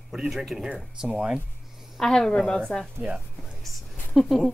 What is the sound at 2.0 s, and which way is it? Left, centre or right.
Speech, centre.